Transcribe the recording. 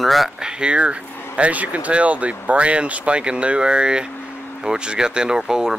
Right here, as you can tell, the brand spanking new area, which has got the indoor pool and a